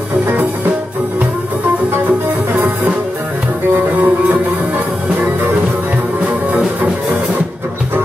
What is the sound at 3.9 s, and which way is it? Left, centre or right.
Music, right.